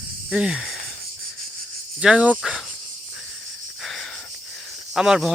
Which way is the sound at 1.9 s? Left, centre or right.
Centre.